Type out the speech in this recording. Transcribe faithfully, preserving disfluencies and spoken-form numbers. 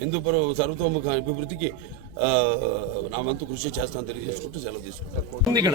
హిందూపురం సర్వతోముఖ అభివృద్ధికి ఆ, నా వంతు కృషి చేస్తాను తెలియజేసుకుంటూ సెలవు తీసుకుంటాను. ఇక్కడ.